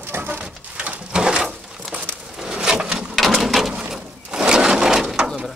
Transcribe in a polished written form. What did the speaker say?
Dobra.